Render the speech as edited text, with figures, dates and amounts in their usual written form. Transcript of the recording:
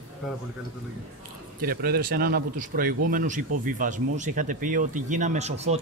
Πάρα πολύ καλή επιλογή. Κύριε Πρόεδρε, σε έναν από τους προηγούμενους υποβιβασμούς είχατε πει ότι γίναμε σοφότεροι.